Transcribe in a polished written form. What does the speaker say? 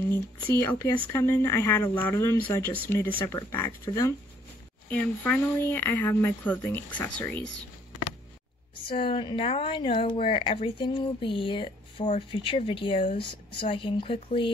Neatsy LPS come in. I had a lot of them, so I just made a separate bag for them. And finally, I have my clothing accessories. So now I know where everything will be for future videos, so I can quickly